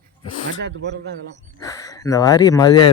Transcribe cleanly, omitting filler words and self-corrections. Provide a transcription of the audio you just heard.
இந்த மாதிரி மதியம்.